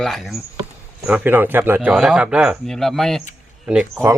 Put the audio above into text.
ละหยัง เอาพี่น้องแคปหน้าจอได้ครับเด้อ นี่ละไม่ อันนี้ของ